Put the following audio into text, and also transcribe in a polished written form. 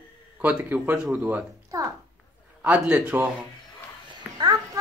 Котиків хочеш годувати? Так. А для чого? А.